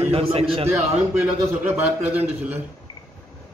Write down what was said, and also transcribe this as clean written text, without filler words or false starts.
म्हणजे ते हांवें पयलें ते सगळे भायर प्रेझेंट आशिल्ले.